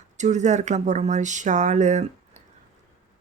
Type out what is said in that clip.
சுடிதாருக்கெலாம் போடுற மாதிரி ஷாலு.